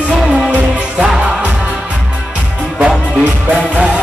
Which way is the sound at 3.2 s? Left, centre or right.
Right.